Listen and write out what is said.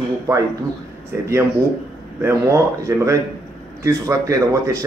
Vos pas et tout, c'est bien beau. Mais moi, j'aimerais que ce soit clair dans votre tête.